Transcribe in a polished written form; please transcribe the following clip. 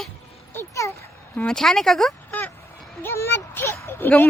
छान आहे का ग? गंमत.